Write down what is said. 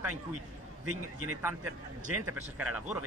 In cui viene tanta gente per cercare lavoro.